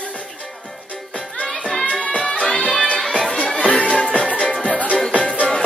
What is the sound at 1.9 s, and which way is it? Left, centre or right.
Music, centre.